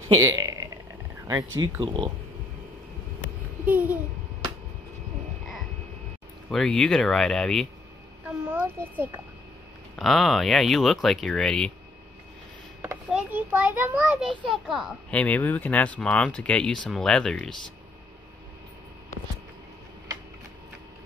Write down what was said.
Yeah, aren't you cool? Yeah. What are you gonna ride, Abby? A motorcycle. Oh, yeah, you look like you're ready. Ready for the motorcycle. Hey, maybe we can ask Mom to get you some leathers.